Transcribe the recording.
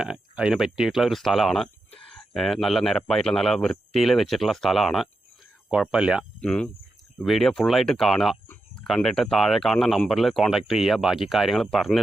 അതിന് പറ്റിയിട്ടുള്ള ഒരു സ്ഥലമാണ്. നല്ല നിരപ്പായിട്ടുള്ള നല്ല വൃത്തിയിൽ വെച്ചിട്ടുള്ള സ്ഥലമാണ്. കുഴപ്പമില്ല. വീഡിയോ ഫുള്ളായിട്ട് കാണുക. കണ്ടിട്ട് താഴെ കാണുന്ന നമ്പറിൽ കോൺടാക്റ്റ് ചെയ്യുക. ബാക്കി കാര്യങ്ങൾ പറഞ്ഞ്.